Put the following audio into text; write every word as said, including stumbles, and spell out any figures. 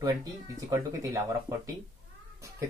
Twenty is equal to କେତେ ହେଲା ଆମର? ଫର୍ଟି।